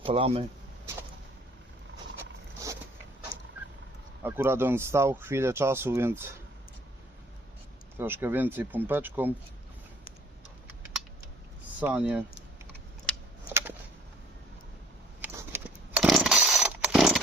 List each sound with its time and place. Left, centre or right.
0.0 s speech: right
4.2 s speech: centre
7.9 s speech: centre
11.8 s speech: centre
13.1 s typing: centre
13.5 s a sound: centre
15.2 s a sound: centre